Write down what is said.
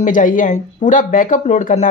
में जाइए एंड पूरा बैकअप लोड करना।